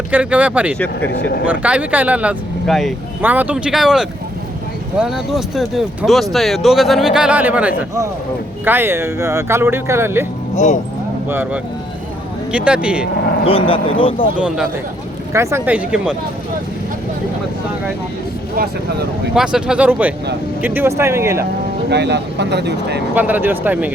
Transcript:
शेतकरी का व्यापारी? शेतकरी, शेतकरी. बरं, काय विकायला आला आज? काय? मामा, तुमची काय ओळख? दोस्त आहे ते. दोस्त आहे. दोघ जण विकायला आले म्हणायचं. काय कालवडी विकायला आले? हो. बर बर. किती दाती आहे? दोन दात आहे, दोन. दोन दात आहे. काय सांगता याची किंमत? किंमत सांगायची 65,000 रुपये. 65,000 रुपये. किती दिवस टायमिंग गेला? गायला 15 दिवस टाइम. 15 दिवस टायमिंग.